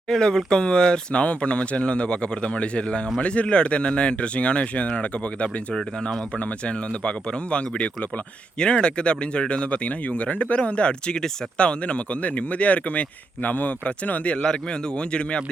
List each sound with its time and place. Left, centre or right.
0.1 s speech: centre; by 14.4 s left
14.4 s speech: left